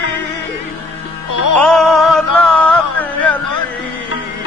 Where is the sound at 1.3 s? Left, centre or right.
Left.